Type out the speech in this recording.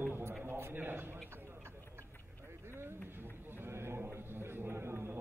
Maintenant énergique.